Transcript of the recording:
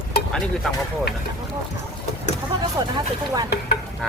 อันนี้คือตำข้าวโพดนะ ข้าวโพดค่ะข้าวโพดก็สดนะคะสดทุกวัน